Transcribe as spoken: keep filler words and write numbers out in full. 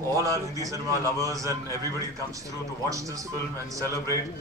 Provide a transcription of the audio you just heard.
All our Hindi cinema lovers and everybody comes through to watch this film and celebrate.